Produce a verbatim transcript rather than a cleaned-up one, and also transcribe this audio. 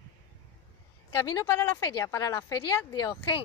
Camino para la feria, para la feria de Ojén.